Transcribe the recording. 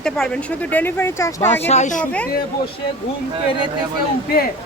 পারবেন, শুধু ডেলিভারি চার্জটা আগে বাসায় দিতে হবে। শুতে বসে ঘুম পেরে থেকে উঠে।